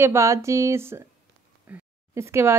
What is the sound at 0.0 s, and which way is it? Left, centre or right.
Speech, right.